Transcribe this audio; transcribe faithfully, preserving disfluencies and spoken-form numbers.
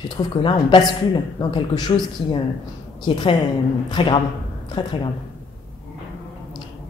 Je trouve que là, on bascule dans quelque chose qui, euh, qui est très, très grave, très très grave.